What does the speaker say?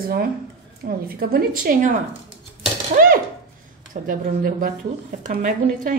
Um. Olha, fica bonitinho, ó lá. Ai! Se a Débora não derrubar tudo, vai ficar mais bonito ainda.